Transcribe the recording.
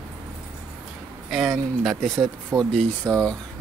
En dat is het voor deze.